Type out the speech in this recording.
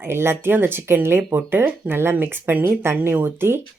எல்லாத்தையும் அந்த சிக்கன்லேயே போட்டு நல்லா மிக்ஸ் பண்ணி தண்ணி ஊற்றி.